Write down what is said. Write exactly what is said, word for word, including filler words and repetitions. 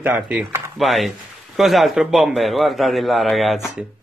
Vai. Cos'altro, Bomber? Guardate là, ragazzi.